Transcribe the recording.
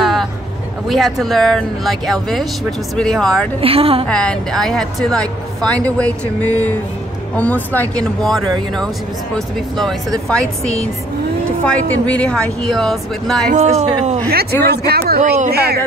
We had to learn like Elvish, which was really hard, and I had to like find a way to move almost like in water, you know, she was supposed to be flowing. So the fight scenes, to fight in really high heels with knives. Whoa. That's girl power right there.